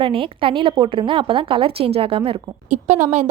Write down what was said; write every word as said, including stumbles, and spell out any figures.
உடனே தண்ணியில் போட்டுருங்க. அப்போ தான் கலர் சேஞ்ச் ஆகாமல் இருக்கும். இப்போ நம்ம இந்த